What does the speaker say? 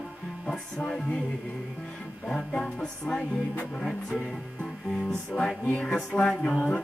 По своей, да-да, по своей доброте. Слониха, слоненок.